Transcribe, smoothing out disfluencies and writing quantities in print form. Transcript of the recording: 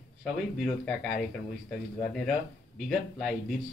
सबै विरोधका कार्यक्रमहरू स्थगित गर्ने र विगतलाई।